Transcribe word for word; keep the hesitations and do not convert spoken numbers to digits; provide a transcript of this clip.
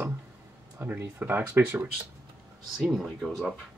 Underneath the backspacer, which seemingly goes up.